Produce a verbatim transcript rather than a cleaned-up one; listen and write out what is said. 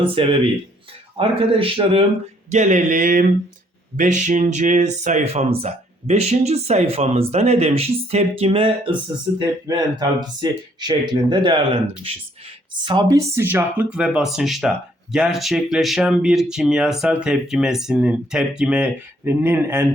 Sebebiydi. Arkadaşlarım, gelelim beşinci sayfamıza. beşinci sayfamızda ne demişiz? Tepkime ısısı, tepkime entalpisi şeklinde değerlendirmişiz. Sabit sıcaklık ve basınçta gerçekleşen bir kimyasal tepkimesinin tepkimenin.